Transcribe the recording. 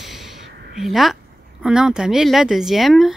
Et là, on a entamé la deuxième.